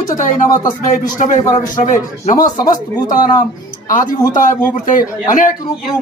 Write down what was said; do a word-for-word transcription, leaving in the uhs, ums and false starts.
नमः तस्मै विष्णवे परविष्णवे नमः समस्त भूतानाम आदिभूताय भूभृते अनेक रूप रूप।